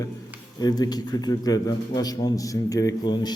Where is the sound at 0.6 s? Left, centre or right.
Centre.